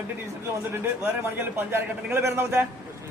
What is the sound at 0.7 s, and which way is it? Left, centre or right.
A man's voice, right.